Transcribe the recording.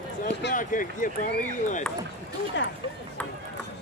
Собака где порылась? Тут.